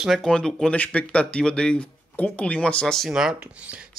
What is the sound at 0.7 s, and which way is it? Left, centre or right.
Speech, left.